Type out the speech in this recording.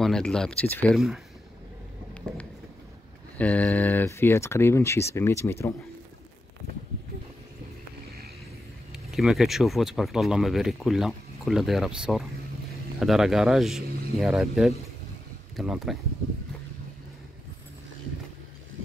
هاد la petite ferme فيها تقريبا شي 700 متر. كما كتشوفوا تبارك الله اللهم بارك، كل دايرة بالسور. هذا راه كراج، يا راه باب ديال l'entrée.